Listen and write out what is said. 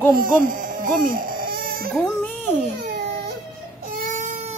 Gum, gum, gumi. Gumi.